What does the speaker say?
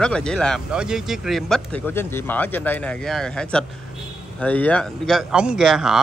Rất là dễ làm. Đối với chiếc Dream Big thì cô chú anh chị mở trên đây nè ra rồi hãy xịt thì ống ga hở.